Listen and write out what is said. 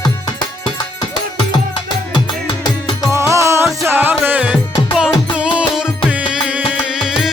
দশারে বন্ধুর।